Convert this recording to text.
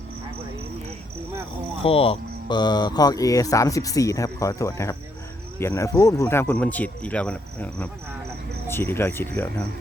คอก A34นะครับขอโทษนะครับ เปลี่ยนนะพูดทางคุณมันฉีดอีกแล้วนะครับ ฉีดอีกแล้วฉีดอีกแล้วนะครับ